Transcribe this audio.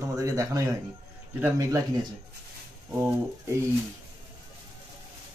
তোমাদেরকে দেখানোই হয়নি, যেটা মেঘলা কিনেছে। ও এই।